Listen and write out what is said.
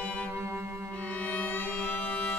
(no speech)